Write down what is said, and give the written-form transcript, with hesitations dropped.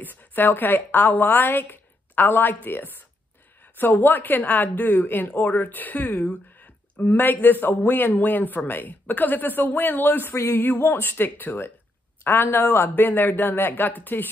Say, okay, I like this. So what can I do in order to make this a win-win for me? Because if it's a win-lose for you, you won't stick to it. I know, I've been there, done that, got the